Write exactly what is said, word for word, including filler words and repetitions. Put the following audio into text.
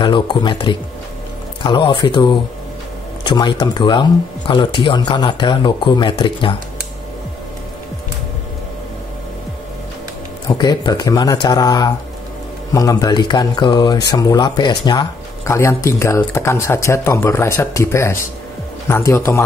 Logo Matrix. Kalau off itu cuma hitam doang, kalau di on kan ada logo Matrixnya. Oke, bagaimana cara mengembalikan ke semula P S-nya? Kalian tinggal tekan saja tombol reset di P S. Nanti otomatis.